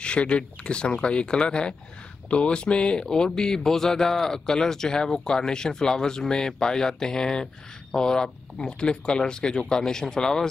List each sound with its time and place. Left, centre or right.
0.0 s speech: left